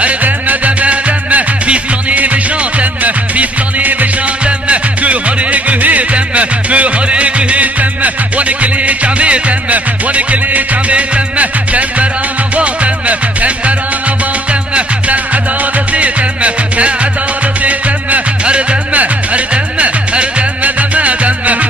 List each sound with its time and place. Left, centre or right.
0.0 s music: right